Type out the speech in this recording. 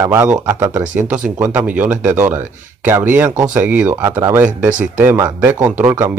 Lavado hasta 350 millones de dólares que habrían conseguido a través del sistema de control cambiario.